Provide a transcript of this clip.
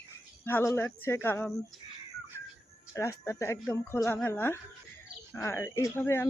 ভালো লাগছে, কারণ রাস্তাটা একদম খোলামেলা। আর এইভাবে আমি।